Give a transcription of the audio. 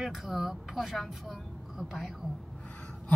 日咳、破伤风和白喉。